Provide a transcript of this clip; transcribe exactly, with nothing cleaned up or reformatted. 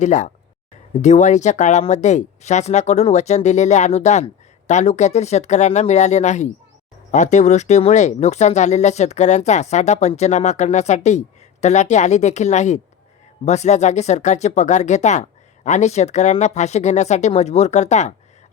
दिला. दिवाळीच्या काळामध्ये शासनाकडून वचन दिलेले अनुदान तालुक्यातील शेतकऱ्यांना मिळाले नाही. अतिवृष्टीमुळे नुकसान झालेल्या शेतकऱ्यांचा साधा पंचनामा करण्यासाठी तलाठी आली देखील नाहीत. बसल्या जागी सरकारचे पगार घेता आणि शेतकऱ्यांना फाशी घेण्यासाठी मजबूर करता.